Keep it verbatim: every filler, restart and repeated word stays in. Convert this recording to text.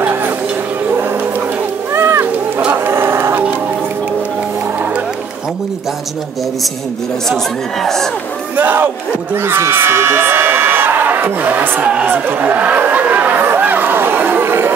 A humanidade não deve se render aos seus medos. Não! Podemos vencê-los com a nossa luz interior.